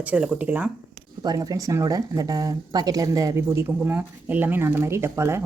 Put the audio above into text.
வச்சு அதில் கொட்டிக்கலாம். இப்போ பாருங்கள் ஃப்ரெண்ட்ஸ், நம்மளோட அந்த பாக்கெட்டில் இருந்த விபூதி, குங்குமம் எல்லாமே நான் அந்த மாதிரி டப்பாவில்.